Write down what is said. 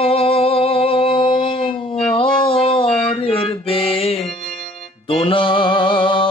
বেদনা।